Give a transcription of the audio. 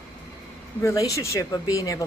relationship of being able